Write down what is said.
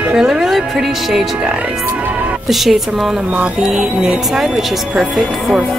Really, really pretty shades, you guys. The shades are more on the mauvey nude side, which is perfect for